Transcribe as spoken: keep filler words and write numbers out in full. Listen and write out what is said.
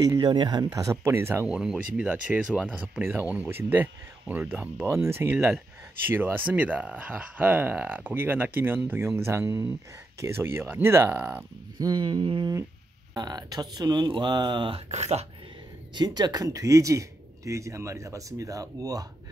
일 년에 한 다섯 번 이상 오는 곳입니다. 최소한 다섯 번 이상 오는 곳인데 오늘도 한번 생일날 쉬러 왔습니다. 하하, 고기가 낚이면 동영상 계속 이어갑니다. 음. 아, 첫 수는 와, 크다. 진짜 큰 돼지, 돼지 한 마리 잡았습니다. 우와.